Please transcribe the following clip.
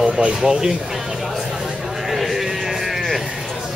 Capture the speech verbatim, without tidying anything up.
By volume.